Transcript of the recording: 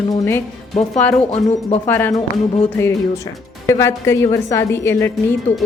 બફારાનો અનુભવ થઈ રહ્યો છે. હવે વાત કરીએ વરસાદી એલર્ટની, તો.